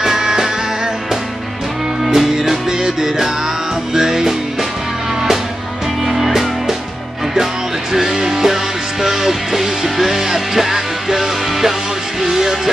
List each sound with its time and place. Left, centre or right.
0.0 s music: centre
2.0 s music: centre
7.9 s music: centre